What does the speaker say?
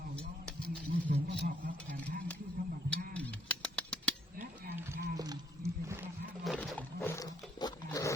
อานิสงส์ก็เท่ากับการทานคือธรรมทาน และการทานที่เป็นธรรมทาน